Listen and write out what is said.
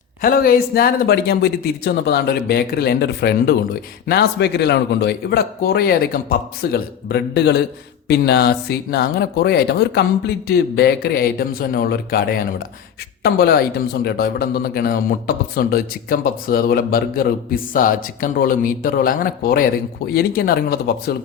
Hello guys, ഞാനിന്ന് പഠിക്കാൻ പോയിട്ട് തിരിച്ചു വന്നപ്പോൾ ദാണ്ട് ഒരു ബേക്കറിയിൽ എന്റെ ഒരു ഫ്രണ്ട് കൊണ്ടുപോയി. നാസ് ബേക്കറിയിലാണ് കൊണ്ടുപോയി. ഇവിടെ കുറേയധികം പപ്സുകൾ, ബ്രെഡുകൾ, പിന്നെ സ്വീറ്റ്ന, അങ്ങനെ കുറേ ഐറ്റം, ഒരു complete bakery items തന്നെ ഉള്ളൊരു കടയാണ് ഇവിടെ. ഇഷ്ടം പോലെ ഐറ്റംസ് ഉണ്ട് കേട്ടോ. ഇവിടെ എന്തൊക്കെയാണ്, മുട്ട പപ്സ് ഉണ്ട്, ചിക്കൻ പപ്സ്, അതുപോലെ burger, pizza, chicken roll, metre roll, അങ്ങനെ കുറേ അധികം എനിക്ക് തന്നെ അറിഞ്ഞുള്ള പപ്സുകൾ.